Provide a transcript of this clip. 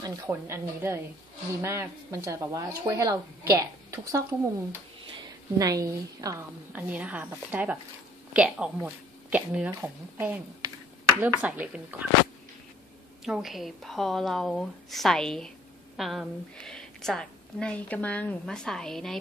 อันคนอันนี้เลยดีมากมันจะแบบว่าช่วยให้เราแกะทุกซอกทุกมุม ใน อันนี้นะคะแบบได้แบบแกะออกหมดแกะเนื้อของแป้ง เริ่มใส่เลยกันดีกว่า โอเคพอเราใส่ จากในกระมังมาใส่ใน